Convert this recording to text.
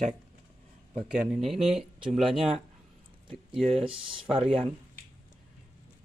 Cek bagian ini jumlahnya yes varian.